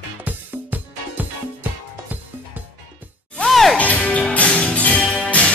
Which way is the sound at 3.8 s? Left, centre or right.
Left.